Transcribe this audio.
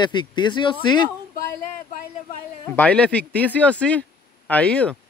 Ficticio, sí. Un baile, baile, baile. Baile ficticio, sí. Ha ido.